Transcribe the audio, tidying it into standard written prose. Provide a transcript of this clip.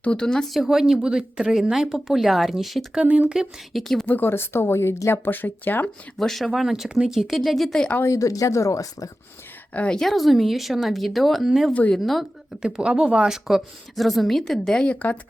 Тут у нас сьогодні будуть три найпопулярніші тканинки, які використовують для пошиття вишиваночок не тільки для дітей, але й для дорослих. Я розумію, що на відео не видно, типу, або важко зрозуміти, де яка тканина.